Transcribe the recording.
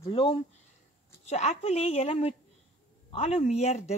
Blom. So ek wil hê julle moet al hoe meer